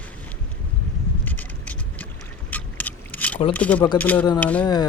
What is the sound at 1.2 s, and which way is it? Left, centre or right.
Vehicle, centre.